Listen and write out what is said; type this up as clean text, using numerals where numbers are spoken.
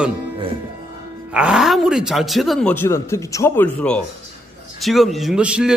아무리 잘 치든 못 치든 특히 초보일수록 지금 이 정도 실력.